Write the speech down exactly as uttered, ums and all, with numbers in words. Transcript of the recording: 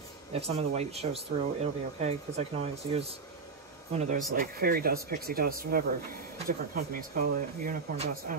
If some of the white shows through, it'll be okay, because I can always use one of those like fairy dust, pixie dust, whatever different companies call it, unicorn dust. I